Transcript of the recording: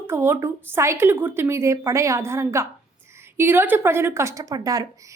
ఒక్క vote cycle గుర్తు మీదే పడే ఆధారంగా ఈరోజు ప్రజలు కష్టపడ్డారు.